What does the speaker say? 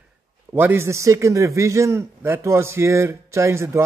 What is the second revision? That was here, change the